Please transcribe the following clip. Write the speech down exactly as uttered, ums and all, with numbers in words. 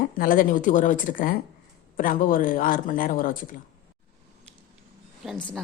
நல்ல தண்ணி ஊற்றி ஊற வச்சுருக்கிறேன். இப்போ நம்ம ஒரு ஆறு மணி நேரம் ஊற வச்சுக்கலாம். ஃப்ரெண்ட்ஸ், நான்.